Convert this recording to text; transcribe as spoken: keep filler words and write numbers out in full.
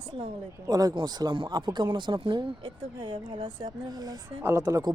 আসসালামু আলাইকুম। ওয়ালাইকুম আসসালাম। আপু, কেমন আছেন আপনি? এই তো ভাইয়া, ভালো আছি। আপনারা ভালো আছেন? আল্লাহ তালা খুব।